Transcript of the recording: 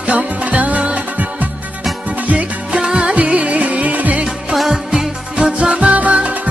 Kamla. Yek kali, yek pandi, kocanama.